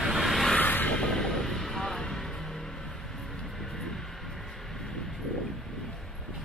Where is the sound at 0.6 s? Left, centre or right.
Left.